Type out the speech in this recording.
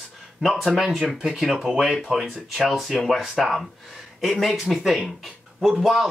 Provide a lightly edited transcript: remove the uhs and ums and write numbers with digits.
not to mention picking up away points at Chelsea and West Ham, it makes me think, would Wilder